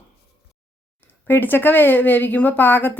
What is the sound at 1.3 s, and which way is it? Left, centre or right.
Speech, left.